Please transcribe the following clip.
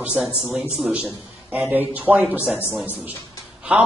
Saline solution and a 20% saline solution. How